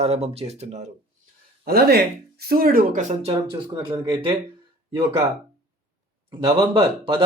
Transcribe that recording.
ప్రారంభం చేస్తున్నారు. అలానే సూర్యుడు ఒక సంచారం చూసుకున్నట్లయితే ఈ యొక్క నవంబర్